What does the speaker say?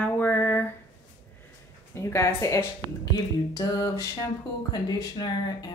And you guys, they actually give you Dove shampoo, conditioner, and